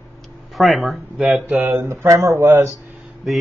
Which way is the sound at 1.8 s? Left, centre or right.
Right.